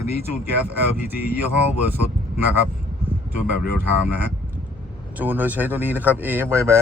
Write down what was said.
นี้จูนแก๊ส LPG ยี่ห้อ Versus นะครับ จูนแบบเรียลไทม์นะฮะ จูนโดยใช้ตัวนี้นะครับ AFY.